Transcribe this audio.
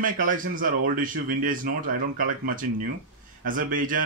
My collections are old issue vintage notes. I don't collect much in new. Azerbaijan.